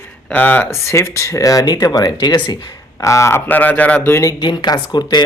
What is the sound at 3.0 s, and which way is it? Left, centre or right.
Speech, left.